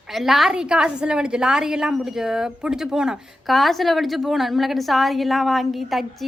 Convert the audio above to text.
Lorry காசு செலவழிச்சு லாரியெல்லாம் பிடிச்சி போனோம், காசு செலவழிச்சு போனோம். நம்மளுக்கு சாரியெல்லாம் வாங்கி தச்சு.